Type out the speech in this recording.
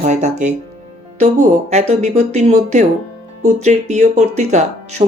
হয় তাকে। তবুও এত বিপত্তির মধ্যেও পুত্রের প্রিয় পত্রিকা।